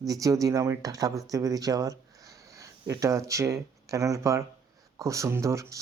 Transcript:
দ্বিতীয় দিন আমি ঠাকুর দেখতে বেরিয়েছি আবার। এটা হচ্ছে ক্যানেল পাড়, খুব সুন্দর।